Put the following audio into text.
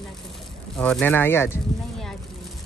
और नैना आई आज? नहीं, आज नहीं।